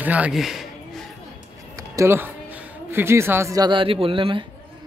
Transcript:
आगे चलो, क्योंकि सांस ज़्यादा आ रही बोलने में।